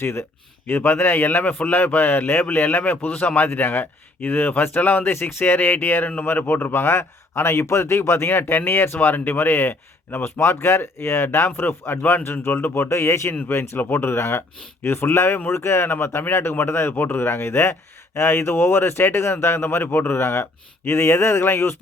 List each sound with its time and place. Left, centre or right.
0.0 s speech: left
0.7 s a man's voice: left
1.5 s speech: left
3.4 s a man's voice: left
13.7 s speech: left
16.9 s speech: left
17.2 s speech: left